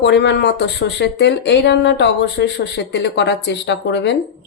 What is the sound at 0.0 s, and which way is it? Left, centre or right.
Speech, left.